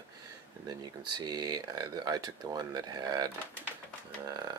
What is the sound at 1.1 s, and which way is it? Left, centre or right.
Speech, centre.